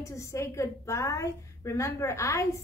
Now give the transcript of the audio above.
To say goodbye. Remember, I